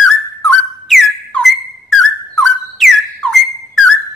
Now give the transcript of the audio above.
(no speech)